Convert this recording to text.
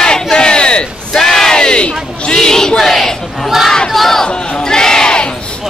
7, 6, 5, 4, 3.